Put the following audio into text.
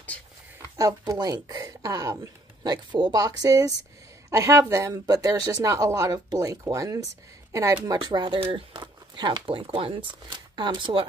Of blank, like full boxes. I have them, but there's just not a lot of blank ones, and I'd much rather have blank ones. So what